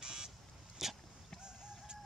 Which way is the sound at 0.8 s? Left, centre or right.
Centre.